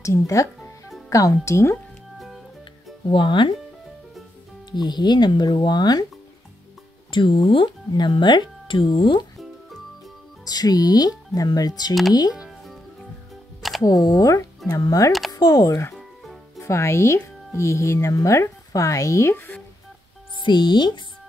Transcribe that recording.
15 तक काउंटिंग। 1, ये है number 1, 2, number 2, 3, number 3, 4, number 4, 5, ये है नंबर 5, 6।